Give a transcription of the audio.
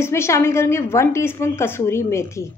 इसमें शामिल करूँगी 1 टीस्पून कसूरी मेथी।